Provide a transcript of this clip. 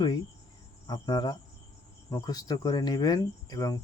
আপনারা মুখস্থ করে নেবেন এবং।